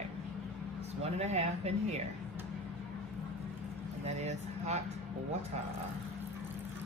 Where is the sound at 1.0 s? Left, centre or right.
Right.